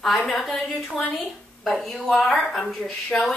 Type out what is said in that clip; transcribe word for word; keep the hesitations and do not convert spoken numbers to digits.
I'm not gonna do twenty, but you are. I'm just showing.